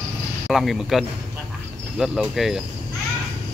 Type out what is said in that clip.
5.000 một cân. Rất là ok rồi.